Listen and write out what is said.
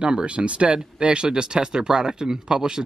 numbers. Instead, they actually just test their product and publish the